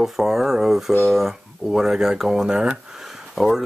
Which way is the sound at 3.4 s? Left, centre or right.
Centre.